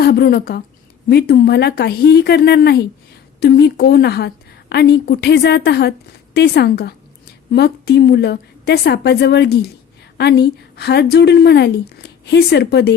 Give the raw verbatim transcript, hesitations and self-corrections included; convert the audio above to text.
घाबरू नका, मी तुम्हाला काहीही करणार नाही. तुम्ही कोण आहात आणि कुठे जात आहात ते सांगा. मग ती मुलं त्या सापाजवळ गेली आणि हात जोडून म्हणाली, हे सर्पदेव.